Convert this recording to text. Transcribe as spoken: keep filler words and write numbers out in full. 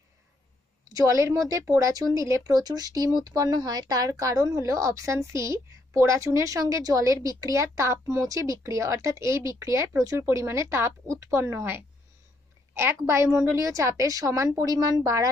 জলের মধ্যে পোড়াচুন দিলে প্রচুর স্টিম উৎপন্ন হয়, তার কারণ হলো অপশান সি, পোড়াচুনের সঙ্গে জলের বিক্রিয়া তাপমোচী বিক্রিয়া, অর্থাৎ এই বিক্রিয়ায় প্রচুর পরিমাণে তাপ উৎপন্ন হয়। এক বায়ুমণ্ডলীয় চাপের সমান পরিমাণ বাড়ালে।